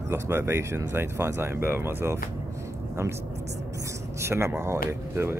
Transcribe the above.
Lost motivation, so I need to find something better for myself. I'm just shutting out my heart here.